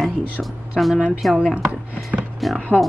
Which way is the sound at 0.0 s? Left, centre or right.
Centre.